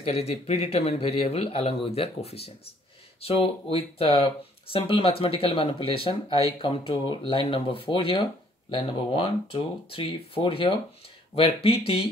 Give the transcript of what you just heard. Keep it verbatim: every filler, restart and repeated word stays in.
The predetermined variable along with their coefficients. So with uh, simple mathematical manipulation, I come to line number four here, line number one, two, three, four here, where P T.